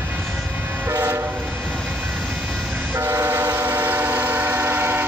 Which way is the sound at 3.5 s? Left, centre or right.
Right.